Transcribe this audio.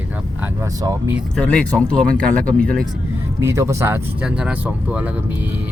ครับอ่านว่าสองมีตัวเลข2ตัวเหมือนกัน แล้วก็มีตัวเลขมีตัวภาษาจันทนะ2ตัวแล้วก็มี